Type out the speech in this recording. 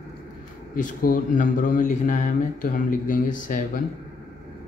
इसको नंबरों में लिखना है हमें, तो हम लिख देंगे 7।